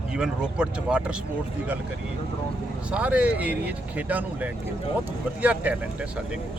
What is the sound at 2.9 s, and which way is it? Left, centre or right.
Speech, centre.